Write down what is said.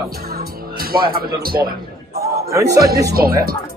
Which is why I have another wallet. Now inside this wallet,